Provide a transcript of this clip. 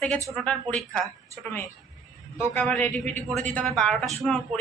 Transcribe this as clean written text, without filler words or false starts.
থেকে ছোটোটার পরীক্ষা, ছোটো মেয়ের, তো ওকে আবার রেডি ফেডি করে দিতে হবে। 12টার সময় ওর।